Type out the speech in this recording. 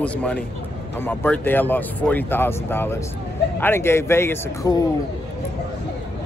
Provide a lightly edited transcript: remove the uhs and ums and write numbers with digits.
Lose money. On my birthday, I lost $40,000. I done gave Vegas a cool